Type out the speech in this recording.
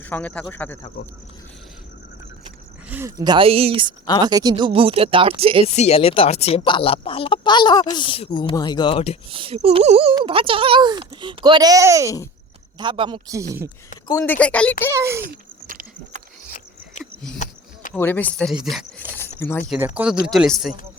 সঙ্গে থাকো, সাথে থাকো। গাইস, আমাকে কিন্তু ভূতে তাড়ছে, শিয়ালে তাড়ছে, পালা পালা পালা। ও মাই গড, উ বাঁচাও করে ধাবা মুখী কোন দিকে কালিটে। ওরে বেশ, দেখ মাইকে দেখ কত দূর চলে এসছে।